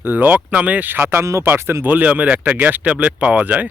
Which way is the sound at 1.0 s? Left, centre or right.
Right.